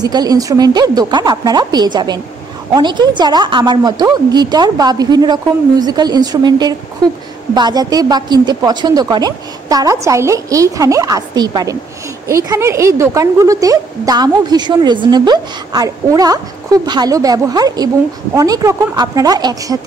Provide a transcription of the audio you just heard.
Musical ইনস্ট্রুমেন্টের দোকান আপনারা পেয়ে যাবেন। অনেকেই যারা আমার মতো গিটার বা বিভিন্ন রকম মিউজিক্যাল ইনস্ট্রুমেন্টের খুব বাজাতে বা কিনতে পছন্দ করেন, তারা চাইলে এইখানে আসতেই পারেন। এইখানের এই দোকানগুলোতে দামও ভীষণ রিজনেবল, আর ওরা খুব ভালো ব্যবহার এবং অনেক রকম আপনারা একসাথে।